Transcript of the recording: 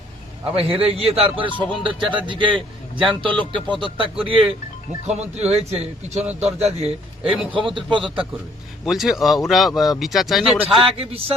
আবার হেরে গিয়ে তারপরে শোভনদেব চ্যাটার্জিকে জ্যান্ত লোককে পদত্যাগ করিয়ে মুখ্যমন্ত্রী হয়েছে পিছনের দরজা দিয়ে, এই মুখ্যমন্ত্রী পদত্যাগ করবে। বলছে ওরা বিচার চায় না, ওরা ছায়াকে বিশ্বাস।